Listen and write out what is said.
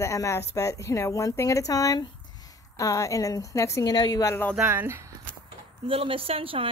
The MS, but you know, one thing at a time, and then next thing you know, you got it all done. Little Miss Sunshine.